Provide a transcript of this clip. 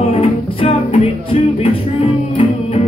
Taught me to be true.